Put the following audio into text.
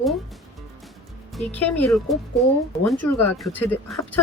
이 케미를 꽂고 원줄과